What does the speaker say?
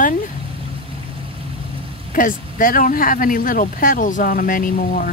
Because they don't have any little petals on them anymore.